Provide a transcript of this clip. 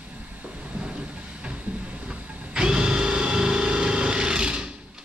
(no speech)